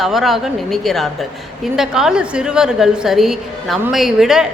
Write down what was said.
தவறாக நினைக்கிறார்கள். இந்த கால சிறுவர்கள் சரி, நம்மை விட.